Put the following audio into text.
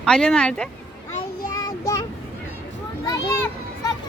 Alya nerede? Gel. Buradayım.